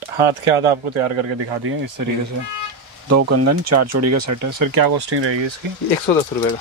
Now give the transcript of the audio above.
हाथ के हाथ आपको तैयार करके दिखा दिए इस तरीके से। 2 कंगन 4 चूड़ी का सेट है। सर क्या कॉस्टिंग रहेगी इसकी? 110 रुपये का।